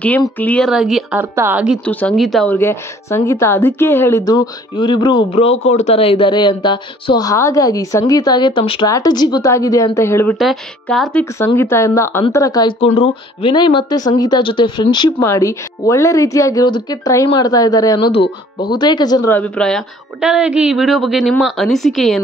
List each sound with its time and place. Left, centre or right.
0.2 s a woman's voice: centre
1.9 s speech: centre
10.4 s a woman's voice: centre